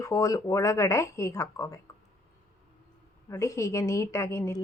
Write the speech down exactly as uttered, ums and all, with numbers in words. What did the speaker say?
Hole ಒಳಗಡೆ ಹೀಗೆ ಹಾಕ್ಕೋಬೇಕು. ನೋಡಿ, ಹೀಗೆ ನೀಟಾಗಿ ನಿಲ್ಲ.